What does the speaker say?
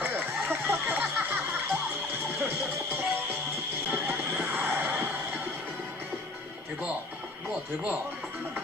대박. 우와, 대박.